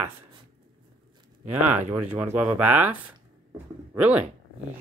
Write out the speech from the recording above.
Yeah, you want to go have a bath? Really?